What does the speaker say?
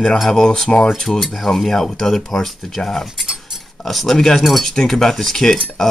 And then I'll have all the smaller tools to help me out with other parts of the job. So let me guys know what you think about this kit.